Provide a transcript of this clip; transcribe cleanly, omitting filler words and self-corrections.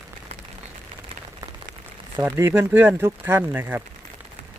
สวัสดีเพื่อนๆทุกท่านนะครับ